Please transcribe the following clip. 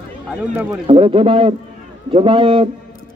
আবার জোবায়ের, জোবায়ের।